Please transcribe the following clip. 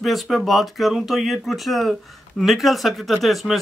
Base पे बात करूं तो ये कुछ निकल सकते थे इसमें।